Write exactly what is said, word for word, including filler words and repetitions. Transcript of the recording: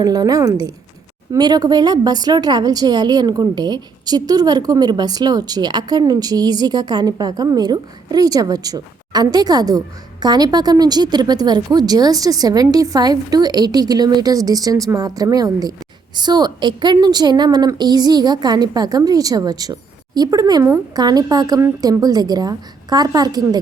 లోనే ఉంది. మీరు ఒకవేళ బస్సులో ట్రావెల్ చేయాలి అనుకుంటే చిత్తూరు వరకు మీరు బస్సులో వచ్చి అక్కడి నుంచి ఈజీగా కాణిపాకం మీరు రీచ్ అవ్వచ్చు. అంతేకాదు, కాణిపాకం నుంచి తిరుపతి వరకు just seventy five to eighty kilometers distance మాత్రమే ఉంది. సో ఎక్కడి నుంచైనా మనం ఈజీగా కాణిపాకం రీచ్ అవ్వచ్చు. ఇప్పుడు మేము కాణిపాకం టెంపుల్ దగ్గర కార్ పార్కింగ్ దగ్గర.